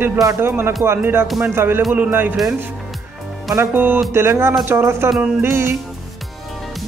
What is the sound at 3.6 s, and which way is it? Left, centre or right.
Speech, right.